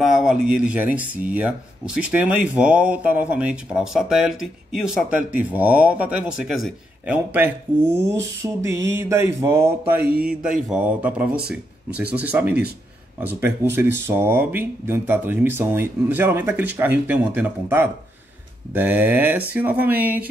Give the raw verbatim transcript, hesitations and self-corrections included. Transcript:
Ali ele gerencia o sistema e volta novamente para o satélite, e o satélite volta até você. Quer dizer, é um percurso de ida e volta, ida e volta para você. Não sei se vocês sabem disso, mas o percurso ele sobe de onde está a transmissão. Geralmente aqueles carrinhos que tem uma antena apontada, desce novamente.